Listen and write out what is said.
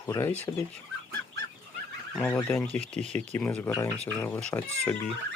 Курей сидить. Молоденьких, тих, які ми збираємося залишати собі.